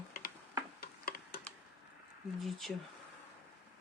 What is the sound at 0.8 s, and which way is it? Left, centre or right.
Tick-tock, left.